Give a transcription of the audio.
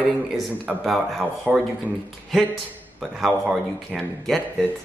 Fighting isn't about how hard you can hit, but how hard you can get hit.